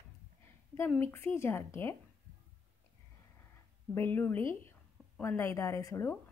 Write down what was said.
ಈಗ ಮಿಕ್ಸಿ ಜಾರ್ಗೆ ಬೆಳ್ಳುಳ್ಳಿ ಒಂದು 5-6 ಎಸಳು.